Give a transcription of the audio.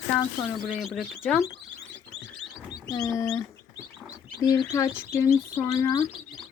Sonra buraya bırakacağım. Birkaç gün sonra.